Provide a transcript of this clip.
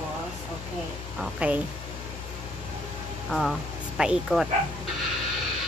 Okay. Okay. Oh, paikot.